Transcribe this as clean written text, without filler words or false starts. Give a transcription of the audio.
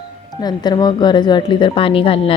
नंतर मग गरज वाटली तर पाणी घालणार.